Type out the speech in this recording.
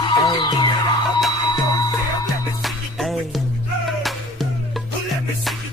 Hey.